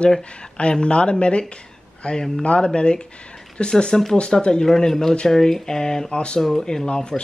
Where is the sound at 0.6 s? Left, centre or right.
Left.